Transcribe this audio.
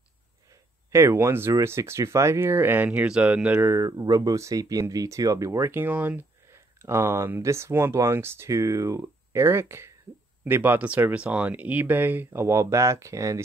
Hey everyone, 0635 here, and here's another Robosapien V2 I'll be working on. This one belongs to Eric. They bought the service on eBay a while back, and they